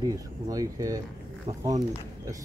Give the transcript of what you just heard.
اونایی که می‌خوان.